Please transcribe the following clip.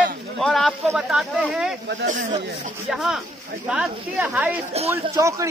और आपको बताते हैं यहाँ शासकीय हाई स्कूल चौकड़ी।